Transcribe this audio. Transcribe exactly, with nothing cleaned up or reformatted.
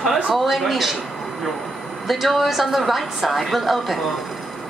Koen Nishi. The doors on the right side will open.